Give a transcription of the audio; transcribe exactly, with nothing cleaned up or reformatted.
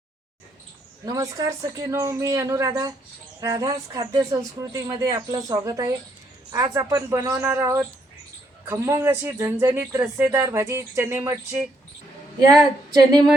नमस्कार सखीनो, मी अनुराधा, राधास खाद्य संस्कृतीमध्ये आपलं स्वागत आहे. आज आपण बनवणार आहोत खमंग अशी झणझणीत रस्सेदार भाजी चणेमटची. या चणेमट.